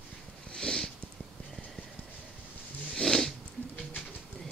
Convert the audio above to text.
(no speech)